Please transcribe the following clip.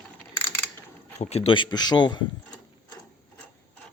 Поки дощ пішов.